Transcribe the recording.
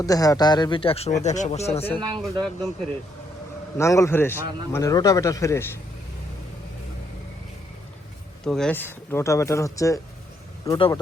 হ্যাঁ, টায়ারের বিট 100-র মধ্যে 100% আছে। নাঙ্গলটা একদম ফ্রেশ। নাঙ্গল ফ্রেশ, মানে রোটাভেটার ফ্রেশ। তো গ্যাস রোটাভেটার হচ্ছে রোটাভেটার।